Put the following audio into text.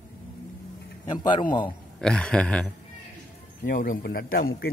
Nyang pat rumoh. Nyoe ureueng pendatang mungkin.